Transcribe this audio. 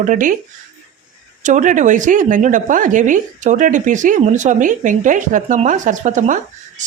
Chowdreddy YC Nanjundappa, JV Chowdreddy PC Muniswamy, Venkatesh, Ratnamma, Saraswathamma.